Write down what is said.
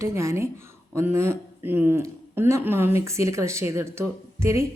ഞാൻ ഒന്ന് മിക്സിയിൽ ക്രഷ് ചെയ്തെടുത്തു. ഇത്തിരി.